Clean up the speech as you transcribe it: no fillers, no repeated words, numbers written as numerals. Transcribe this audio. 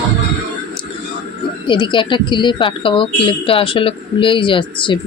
এদিকে একটা ক্লিপ আটকাবো, ক্লিপটা আসলে খুলেই যাচ্ছে।